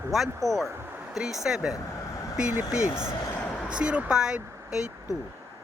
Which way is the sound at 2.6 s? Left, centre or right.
Left.